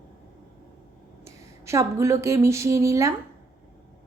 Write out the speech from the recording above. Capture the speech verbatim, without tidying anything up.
সবগুলোকে মিশিয়ে নিলাম।